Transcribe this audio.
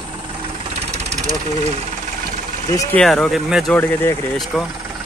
जो कि इसकी हैरो के मैं जोड़ के देख रहे हैं इसको।